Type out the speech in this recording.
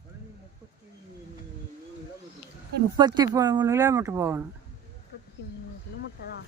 33 kilometre போகணும். 33 கிலோமீட்டரா?